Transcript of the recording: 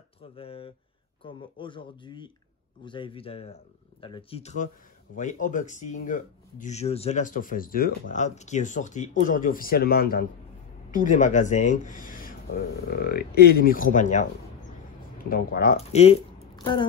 80, comme aujourd'hui, vous avez vu dans le titre, vous voyez unboxing du jeu The Last of Us 2, voilà, qui est sorti aujourd'hui officiellement dans tous les magasins et les Micromania. Donc voilà, et